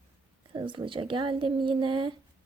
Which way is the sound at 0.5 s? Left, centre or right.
Centre.